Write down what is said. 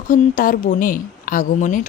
তখন তার বনে আগমনের।